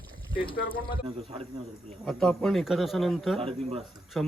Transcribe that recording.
Tester कोण? आता आपण एका तासानंतर.